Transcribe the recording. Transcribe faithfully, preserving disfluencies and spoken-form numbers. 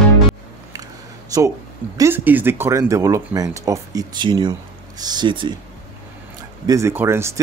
So this is the current development of Itunu City. This is the current state.